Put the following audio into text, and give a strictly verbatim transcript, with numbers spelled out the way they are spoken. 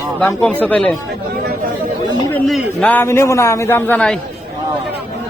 দাম কমছে তাইলে। না, আমি নেবো না, আমি দাম জানাই।